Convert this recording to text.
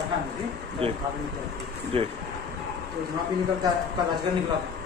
जी जी। तो यहाँ भी निकलता है आपका राजगढ़ निकला था।